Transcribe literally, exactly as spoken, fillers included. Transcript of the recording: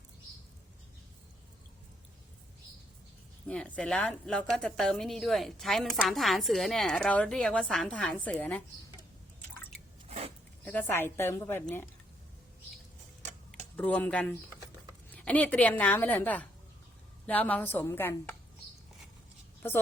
เนี่ยเสร็จแล้วเราก็จะเติมไอ้นี่ด้วย ใช้มันสามทหารเสือเนี่ย เราเรียกว่าสามทหารเสือนะ แล้วก็ใส่เติมเข้าไปแบบเนี้ย รวมกัน อันนี้เตรียมน้ำไว้เลยเห็นป่ะ แล้วเอามาผสมกัน